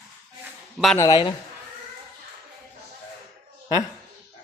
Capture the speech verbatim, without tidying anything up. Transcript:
บ้านอะไรนะ ฮะ